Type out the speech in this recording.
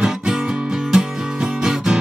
(no speech)